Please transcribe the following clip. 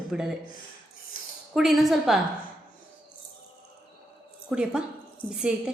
ಬಿಡದೆ. ಕುಡಿ, ಇನ್ನೊಂದು ಸ್ವಲ್ಪ ಕುಡಿಯಪ್ಪ, ಬಿಸಿ ಐತೆ.